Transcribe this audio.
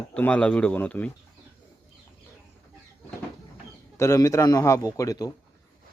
तुम्हाला व्हिडिओ बनवतो मी. तर मित्रांनो, हा बोकड येतो.